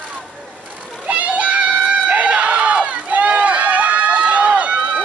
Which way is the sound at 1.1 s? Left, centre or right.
Right.